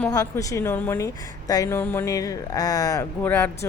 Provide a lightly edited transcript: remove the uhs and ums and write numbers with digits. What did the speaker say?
মহা খুশি নূরমণি। তাই নূরমণির ঘোরার জন্য।